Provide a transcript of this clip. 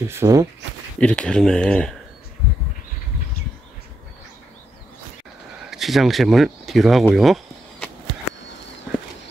그래서 이렇게 흐르네. 지장샘을 뒤로 하고요.